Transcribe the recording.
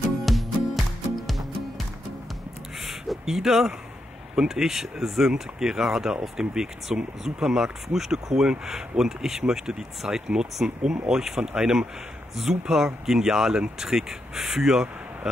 Ida und ich sind gerade auf dem Weg zum Supermarkt Frühstück holen und ich möchte die Zeit nutzen, um euch von einem super genialen Trick für